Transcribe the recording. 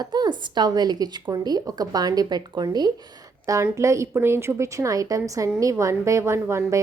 తర్వాత స్టవ్ వెలిగించుకోండి, ఒక బాండి పెట్టుకోండి. దాంట్లో ఇప్పుడు నేను చూపించిన ఐటమ్స్ అన్నీ one by one, one by.